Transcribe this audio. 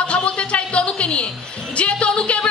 কথা বলতে চাই তনুকে নিয়ে, যে তনুকে।